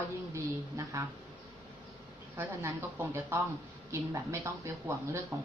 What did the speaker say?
ยิ่งดีนะคะ เพราะฉะนั้นก็คงจะต้องกินแบบไม่ต้องไปห่วงเรื่องของ